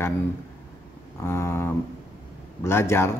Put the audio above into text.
Belajar.